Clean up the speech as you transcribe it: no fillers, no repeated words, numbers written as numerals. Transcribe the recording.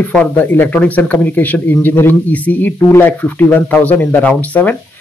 For the Electronics and Communication Engineering ECE, 2,51,000 in the round 7.